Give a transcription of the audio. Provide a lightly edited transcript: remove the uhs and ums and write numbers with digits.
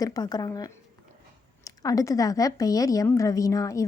எதிர்பார்க்குறாங்க. அடுத்ததாக பெயர் எம் ரவீனா.